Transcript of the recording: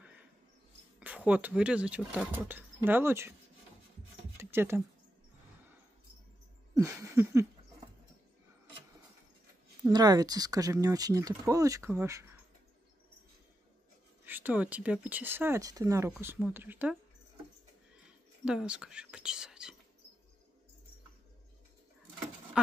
вход вырезать вот так вот. Да, Луч? Ты где там? Нравится, скажи мне, очень эта полочка ваша. Что, тебя почесать? Ты на руку смотришь, да? Да, скажи, почесать.